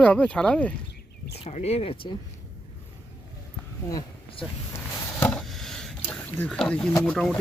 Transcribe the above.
হবে, ছাড়াবে? ছাড়িয়ে গেছে। দেখি মোটামুটি।